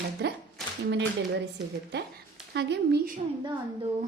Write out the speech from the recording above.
ಮಾಡಿದ್ರೆ immediate delivery ಸಿಗುತ್ತೆ. ಹಾಗೆ ಮೀಶೋಯಿಂದ ಒಂದು.